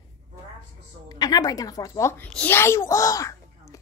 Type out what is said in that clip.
I'm not breaking the fourth wall. Yeah, you are.